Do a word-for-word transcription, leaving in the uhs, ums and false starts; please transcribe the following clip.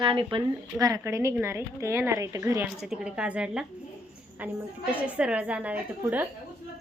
आम्ही पण घराकडे निघणार आहे. ते येणार आहे इथं घरी आमच्या तिकडे काझडला आणि मग ते तसेच सरळ जाणार आहे इथं पुढं.